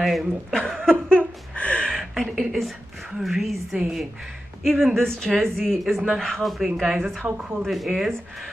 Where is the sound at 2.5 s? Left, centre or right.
Centre.